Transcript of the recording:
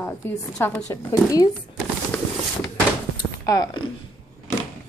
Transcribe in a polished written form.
These chocolate chip cookies.